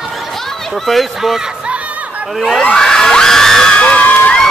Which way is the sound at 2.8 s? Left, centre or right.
Centre.